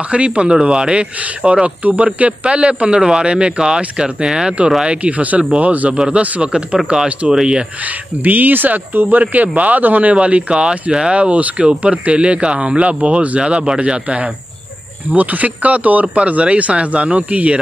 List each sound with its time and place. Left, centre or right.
0.1 s speech: right
4.8 s speech: right
5.9 s speech: right
7.8 s speech: right
9.2 s speech: right
9.8 s speech: right
10.1 s speech: right
11.1 s speech: right
13.4 s speech: right
15.1 s speech: right
16.2 s speech: right